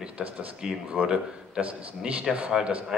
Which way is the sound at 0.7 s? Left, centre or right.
Right.